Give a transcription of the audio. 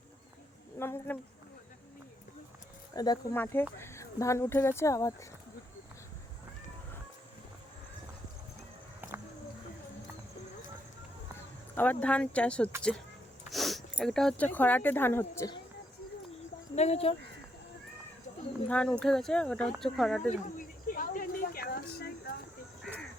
দেখো মাঠে ধান উঠে গেছে, আবার আবার ধান চাষ হচ্ছে। এটা হচ্ছে খরাটে ধান হচ্ছে, দেখেছো? ধান উঠে গেছে, ওটা হচ্ছে খরাটে ধান।